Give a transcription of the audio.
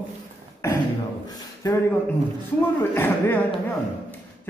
이거하고 제가 지금 숭어를 왜 하냐면.